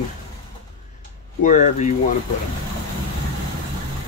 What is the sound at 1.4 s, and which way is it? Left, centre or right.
Speech, left.